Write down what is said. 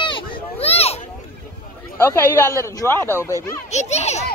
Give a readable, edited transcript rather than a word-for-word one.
Okay, you gotta let it dry though, baby. It did.